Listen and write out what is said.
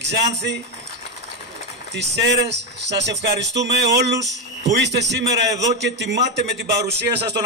Ξάνθη, τις Σέρρες, σας ευχαριστούμε όλους που είστε σήμερα εδώ και τιμάτε με την παρουσία σας τον